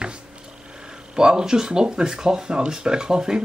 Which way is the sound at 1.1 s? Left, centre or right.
Centre.